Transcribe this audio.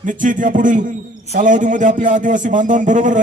निश्चित यापुढील कालावधीमध्ये आपल्या आदिवासी बांधवांबरोबर.